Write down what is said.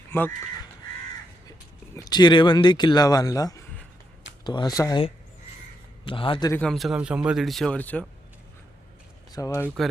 मग चिरेबंदी किल्ला बांधला. तो असा आहे. हा तरी कमसे कम 100-150 वर्ष सर्वाईव्ह करेल.